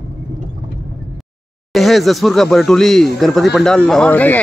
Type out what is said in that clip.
यह है जसपुर का बरटोली गणपति पंडाल और।